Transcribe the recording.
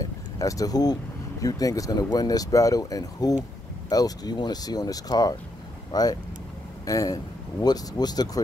As to who you think is going to win this battle and who else do you want to see on this card, right? And what's the